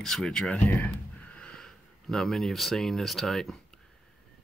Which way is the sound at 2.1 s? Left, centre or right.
Centre.